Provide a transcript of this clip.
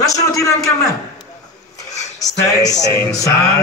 Lascialo dire anche a me. Sei senza.